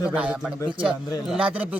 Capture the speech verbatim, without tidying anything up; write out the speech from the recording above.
ನ್ಯಾಯ ಮಾಡಿ. ಬಿಚ್ಚ ಇಲ್ಲಾಂದ್ರೆ.